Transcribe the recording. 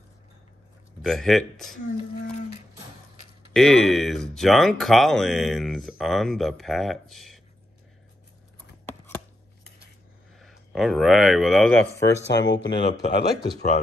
The hit is John Collins on the patch. All right. Well, that was our first time opening up. I like this product.